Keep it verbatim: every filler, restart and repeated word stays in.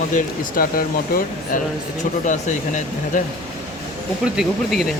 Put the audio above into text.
আমাদের starter motor, আর ছোটোটা আছে এখানে দেখা যায়। উপরের দিকে, উপরের দিকে দেখা।